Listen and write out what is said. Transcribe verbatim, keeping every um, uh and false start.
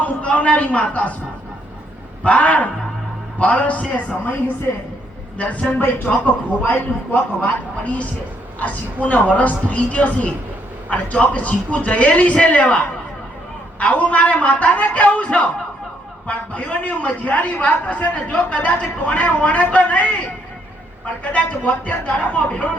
મુકાવનારી માતા છું. પણ પળ છે, સમય છે. દર્શનભાઈ, ચોક ખોવાયેલું કોક વાત પડી છે. આ શીકુને વરસ થઈ જશે અને ચોક શીકુ જયેલી છે લેવા. આવું મારે માતાને કેવું છે. પણ ભાઈઓની મજિયારી વાત હશે ને, જો કદાચ ટોણે ઓણે તો નહીં, પણ કદાચ બોતેર દાડામાં ભેળો.